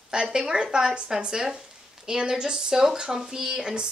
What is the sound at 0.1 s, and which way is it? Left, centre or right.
A woman's voice, centre.